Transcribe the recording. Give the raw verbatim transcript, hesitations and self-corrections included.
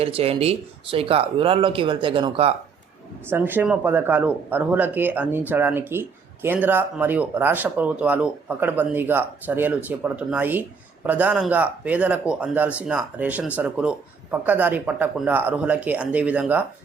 చేయండి. సో ఇక వివరాల్లోకి వెళ్తే గనుక, సంక్షేమ పథకాలు అర్హులకే అందించడానికి కేంద్ర మరియు రాష్ట్ర ప్రభుత్వాలు పకడ్బందీగా చర్యలు చేపడుతున్నాయి. ప్రధానంగా పేదలకు అందాల్సిన రేషన్ సరుకులు పక్కదారి పట్టకుండా అర్హులకే అందే విధంగా.